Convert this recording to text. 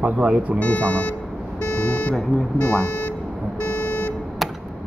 发出来就主铃就响了。这边还没完。